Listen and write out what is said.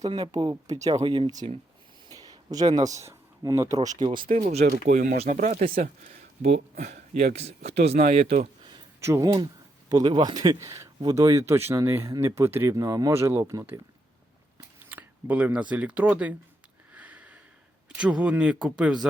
Остальне підтягуємо цим. Вже у нас воно трошки остило, вже рукою можна братися, бо, як хто знає, то чугун поливати водою точно не потрібно, а може лопнути. Були в нас електроди. Чугунні купив за.